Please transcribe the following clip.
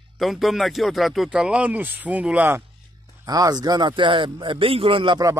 Então estamos aqui, o trator tá lá nos fundos lá, rasgando a terra, é bem grande lá para baixo.